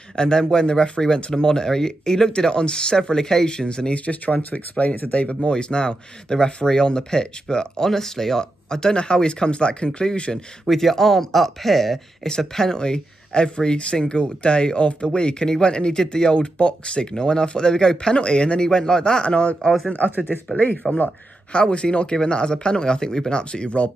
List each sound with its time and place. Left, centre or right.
0.1 s speech: centre
4.0 s speech: left
5.2 s speech: left
10.7 s speech: centre
19.2 s speech: left
20.5 s speech: left
21.5 s speech: left